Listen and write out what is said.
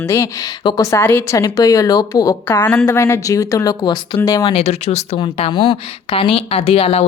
ఒక్కోసారి చనిపోయే లోపు ఒక్క ఆనందమైన జీవితంలోకి వస్తుందేమో అని ఎదురు చూస్తూ ఉంటాము. కానీ అది అలా.